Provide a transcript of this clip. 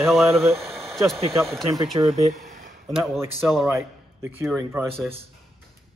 Hell out of it, just pick up the temperature a bit, and that will accelerate the curing process.